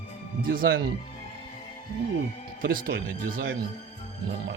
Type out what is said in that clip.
Дизайн, ну, пристойний дизайн, нормально.